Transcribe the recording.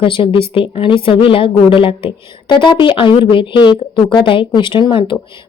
आकर्षक दिसते आणि चवीला गोड लागते. तथापि आयुर्वेद हे एक धोकादायक मिश्रण मानतो.